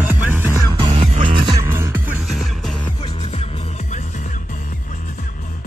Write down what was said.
Push the tempo, push the tempo, push the tempo, push the tempo, push the tempo.